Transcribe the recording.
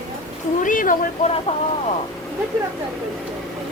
둘이 먹을 거라서 200g짜리가 있어요.